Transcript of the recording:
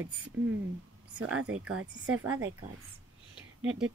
So other gods, serve other gods, not the